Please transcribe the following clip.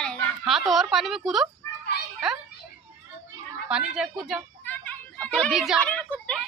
हाँ तो और पानी में कूदो, हाँ? पानी में जाए कूद जाओ, अब पूरा भीग जाओ।